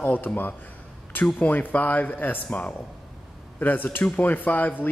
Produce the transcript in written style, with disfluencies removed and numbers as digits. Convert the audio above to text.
Altima 2.5 S model. It has a 2.5